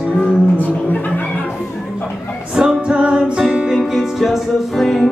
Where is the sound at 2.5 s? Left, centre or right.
Centre.